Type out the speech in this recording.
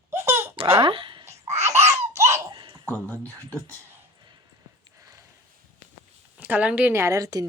ಆ? ಕಲ್ಲಂಗಡಿ ಹೊಂಟತಿ. ಕಲ್ಲಂಗಡಿ ಹಣ್ಣು ಯಾರ್ಯಾರು ತಿಂದಿರ?